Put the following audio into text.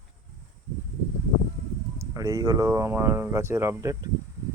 আর এই হলো আমার গাছের আপডেট।